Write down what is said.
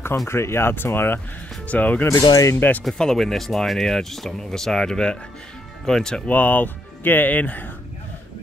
Concrete yard tomorrow. So we're going to be going basically following this line here, just on the other side of it, going to the wall, gating.